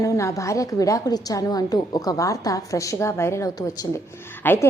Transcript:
నా భార్యకు విడాకులు ఇచ్చాను అంటూ ఒక వార్త ఫ్రెష్గా వైరల్ అవుతూ వచ్చింది. అయితే.